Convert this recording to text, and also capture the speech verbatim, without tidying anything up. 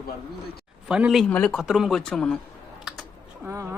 Finally మళ్ళీ కొత్త రూమ్కి వచ్చాం మనం.